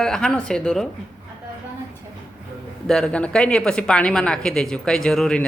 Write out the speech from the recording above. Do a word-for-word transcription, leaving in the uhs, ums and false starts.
હાનો છે દોરો? દરગાના. કંઈ નહીં, પછી પાણીમાં નાખી દેજો, કંઈ જરૂરી નથી.